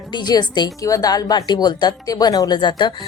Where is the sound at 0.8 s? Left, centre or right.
Left.